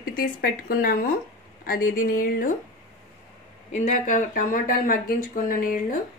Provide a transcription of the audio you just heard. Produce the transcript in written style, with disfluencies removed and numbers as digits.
తీసి పెట్టుకున్నాము, అది ఇది నీళ్లు, ఇందాక టమోటాలు మగ్గించుకున్న నీళ్లు.